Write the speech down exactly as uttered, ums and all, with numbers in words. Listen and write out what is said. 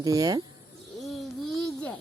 Diye. Yiyecek.